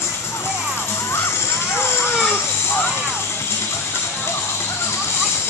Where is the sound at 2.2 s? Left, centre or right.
Left.